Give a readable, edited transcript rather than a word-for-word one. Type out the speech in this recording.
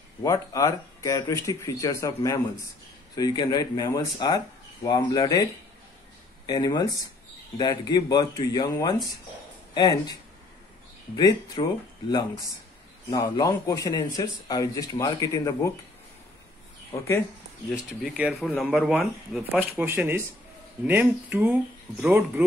What are characteristic features of mammals? So you can write mammals are warm-blooded animals that give birth to young ones and breathe through lungs. Now long question answers, I will just mark it in the book. Okay, just be careful. Number one, the first question is name two broad groups.